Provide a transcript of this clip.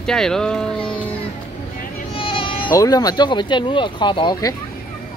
Chạy luôn. Ủa lên mà cho cái chạy lúa kho tỏ ok.